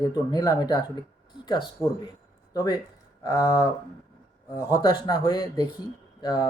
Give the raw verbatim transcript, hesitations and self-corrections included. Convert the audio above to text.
যেহেতু নিলাম, এটা আসলে কী কাজ করবে। তবে হতাশ না হয়ে দেখি।